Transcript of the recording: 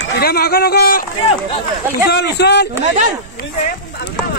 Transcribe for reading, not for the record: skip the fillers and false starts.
तिथे मागं नको, उचल उचल.